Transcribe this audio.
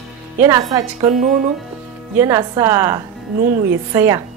Yana sa cikan nono, yana sa nono ya tsaya.